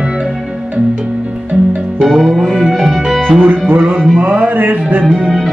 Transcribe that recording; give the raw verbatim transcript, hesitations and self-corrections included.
Hoy surco los mares de mi.